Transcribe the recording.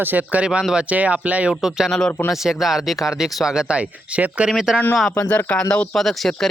शेतकरी बांधवाचे आपल्या यूट्यूब चॅनलवर पुन्हा एकदा हार्दिक हार्दिक स्वागत आहे. शेतकरी मित्रांनो, आपण जर कांदा उत्पादक शेतकरी.